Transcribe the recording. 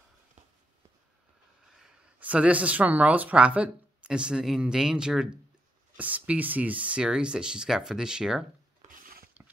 So this is from Rose Prophet. It's an endangered species series that she's got for this year.